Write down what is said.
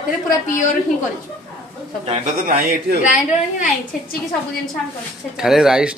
ପୁରା ପିଓର ହିଁ କରିଛୁ। ଗ୍ରାଇଣ୍ଡର ତ ନାହିଁ ଏଠି। ଗ୍ରାଇଣ୍ଡର ହିଁ ନାହିଁ, ଛେଚିକି ସବୁ ଜିନିଷ ଆମେ କରିଛୁ। ଖାଲି ରାଇସ୍।